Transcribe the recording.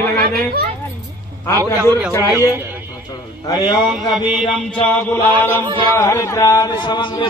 लगा दें। आप अबीर चढ़ाइए। हरि ओम कबीरम च गुलालम च हरिद्रादि समन्वित।